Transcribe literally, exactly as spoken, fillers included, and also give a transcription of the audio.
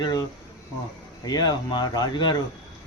అయ్యా, మా రాజుగారు.